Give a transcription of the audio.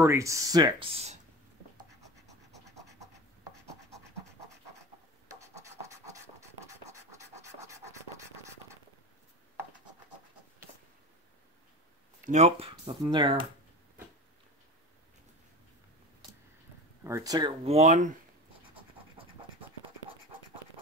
36. Nope, nothing there. All right, ticket 1.